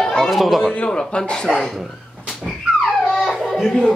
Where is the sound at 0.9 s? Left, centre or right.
Centre.